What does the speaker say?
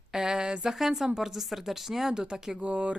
Zachęcam bardzo serdecznie do takiego